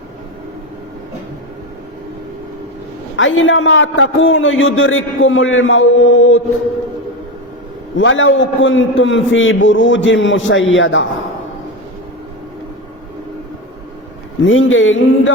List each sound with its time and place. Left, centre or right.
3.2 s a man's voice: left
7.9 s a man's voice: left
14.4 s a man's voice: left